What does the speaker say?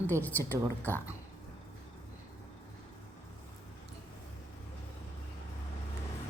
തിരിച്ചിട്ട് കൊടുക്കുക.